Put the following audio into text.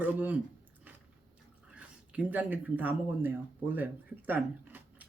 여러분, 김장김치 다 먹었네요. 보세요. 식단에.